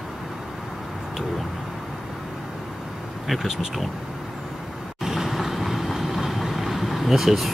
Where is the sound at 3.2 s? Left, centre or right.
Centre.